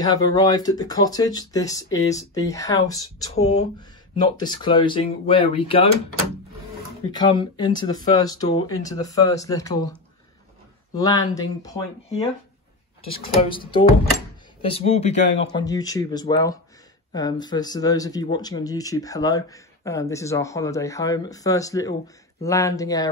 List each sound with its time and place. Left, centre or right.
0.0 s speech: centre
3.3 s speech: left
7.1 s speech: centre
11.0 s speech: centre
13.7 s speech: centre
15.5 s speech: centre